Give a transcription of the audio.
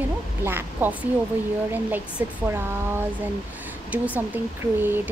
Black coffee over here and like sit for hours and do something creative.